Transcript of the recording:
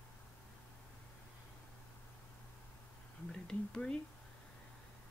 Remember to deep breathe.